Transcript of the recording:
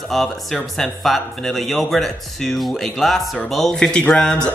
Of 0% fat vanilla yogurt to a glass or a bowl. 50 grams